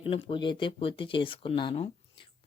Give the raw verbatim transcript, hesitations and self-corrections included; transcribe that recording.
పూజ అయితే పూర్తి చేసుకున్నాను.